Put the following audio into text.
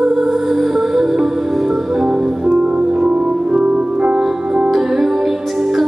A girl needs to go.